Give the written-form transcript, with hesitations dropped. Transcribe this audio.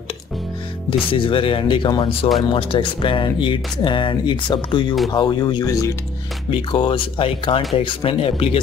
This is very handy command, so I must explain it, and it's up to you how you use it, because I can't explain application.